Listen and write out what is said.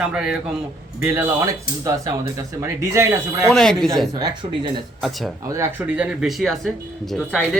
আমরা এরকম বেলালা অনেক জুতো আছে আমাদের কাছে, মানে ডিজাইন আছে প্রায় অনেক design। 100 design আছে। আচ্ছা, আমাদের 100 ডিজাইনের বেশি আছে। তো চাইলে।